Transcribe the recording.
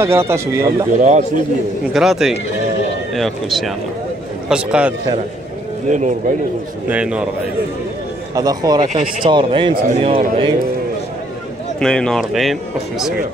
قراطه شوية ولا؟ قراطي. قراطي يا كلشي الله. فاش بقى هذا الخير؟ 42 و 500. 42. هذا خو راه كان 46 48 42 و 500.